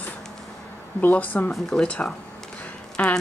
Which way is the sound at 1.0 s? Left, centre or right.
Left.